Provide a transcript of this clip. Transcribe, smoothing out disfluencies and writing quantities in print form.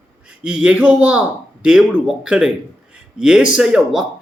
ఈ యెహోవా దేవుడు ఒక్కడే, యేసయ్య.